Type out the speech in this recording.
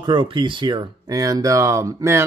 Velcro piece here. And man,